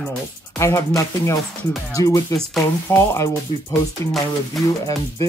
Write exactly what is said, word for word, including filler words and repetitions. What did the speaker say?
I have nothing else to do with this phone call. I will be posting my review and this.